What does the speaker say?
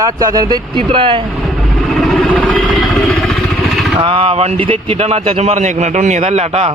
അച്ചാച്ചനെ തെറ്റിത്രേ. ആ വണ്ടി തെറ്റിട്ടാണ് അച്ചാച്ചൻ പറഞ്ഞേക്കണ ഉണ്ണിയതല്ലാട്ടാ.